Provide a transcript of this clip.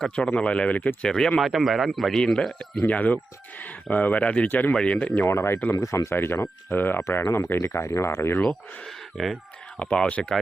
കച്ചവടം എന്നുള്ള ലെവലിലേക്ക് ചെറിയ മാറ്റം വരാൻ വഴിയുണ്ട്. ഇനി അത് വരാതിരിക്കാനും വഴിയുണ്ട്. ഇനി ഓണറായിട്ട് നമുക്ക് സംസാരിക്കണം. അത് അപ്പോഴാണ് നമുക്കതിന്റെ കാര്യങ്ങൾ അറിയുള്ളൂ. അപ്പോൾ ആവശ്യക്കാർ.